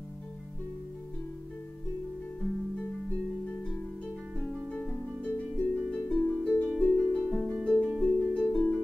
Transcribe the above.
(no speech)